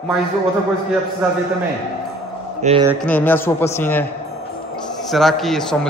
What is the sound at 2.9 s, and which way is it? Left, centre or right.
Speech, centre.